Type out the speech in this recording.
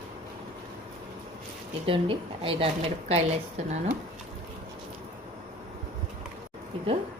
ఇదండి 5-6 మిరపకాయలు వేస్తున్నాను. ఇది.